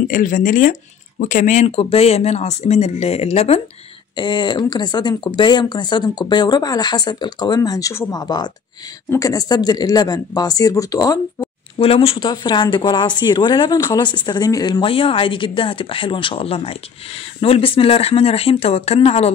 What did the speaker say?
الفانيليا، وكمان كوباية من اللبن. ممكن استخدم كوباية، ممكن استخدم كوباية وربع على حسب القوام هنشوفه مع بعض. ممكن استبدل اللبن بعصير برتقال، ولو مش متوفر عندك ولا عصير ولا لبن خلاص استخدمي المية عادي جدا، هتبقى حلوة ان شاء الله معاكي. نقول بسم الله الرحمن الرحيم، توكلنا على الله.